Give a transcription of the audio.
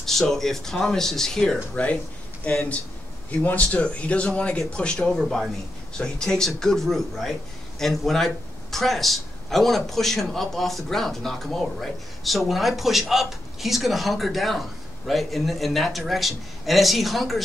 So if Thomas is here, right, and he doesn't want to get pushed over by me, so he takes a good root, right? And when I press, I want to push him up off the ground to knock him over, right? So when I push up, he's going to hunker down, right, in that direction. And as he hunkers